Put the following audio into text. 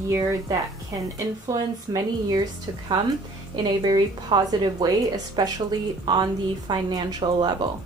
Year that can influence many years to come in a very positive way, especially on the financial level.